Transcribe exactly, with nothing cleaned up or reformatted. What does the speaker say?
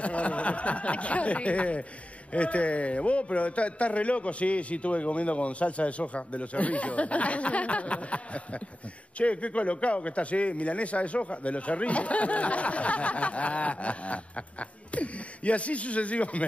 Qué horrible. Este, vos, pero estás, estás re loco, sí, sí, estuve comiendo con salsa de soja de los Cerrillos. Che, qué colocado que está así, milanesa de soja de los Cerrillos. Y así sucesivamente.